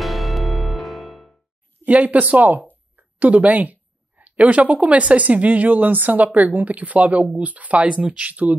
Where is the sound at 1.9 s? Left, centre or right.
Right.